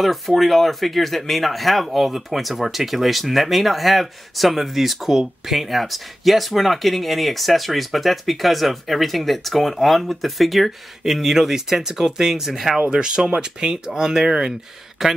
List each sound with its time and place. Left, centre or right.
0.0 s speech: centre
11.3 s speech: centre
12.9 s speech: right
15.0 s speech: centre